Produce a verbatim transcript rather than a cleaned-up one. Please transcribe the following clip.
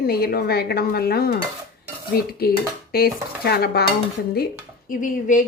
నెయ్యిలో వేగడం వల్ల వీటికి టేస్ట్ చాలా బాగుంటుంది. ఇవి వేగి.